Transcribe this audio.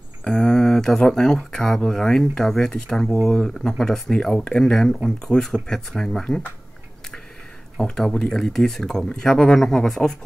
Da sollten auch Kabel rein. Da werde ich dann wohl nochmal das Layout ändern und größere Pads reinmachen. Auch da, wo die LEDs hinkommen. Ich habe aber nochmal was ausprobiert.